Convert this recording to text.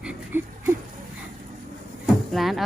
ร้าน